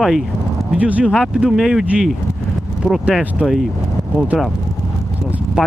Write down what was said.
Aí, videozinho rápido meio de protesto aí contra essas